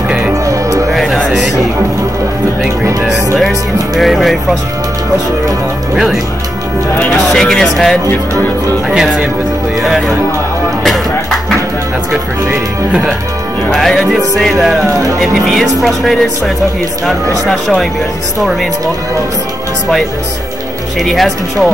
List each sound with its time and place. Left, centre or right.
0.3 s music: right
0.9 s music: centre
3.9 s music: centre
7.1 s music: centre
8.9 s music: centre
13.7 s music: centre
14.9 s speech: right
15.1 s music: centre
17.5 s speech: centre
21.0 s music: centre